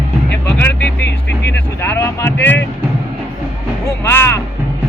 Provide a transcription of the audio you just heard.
એ બગડતી સ્થિતિને સુધારવા માટે હું માં.